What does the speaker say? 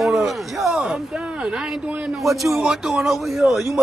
Yeah. I'm done. I ain't doing it no more. What you want doing over here? You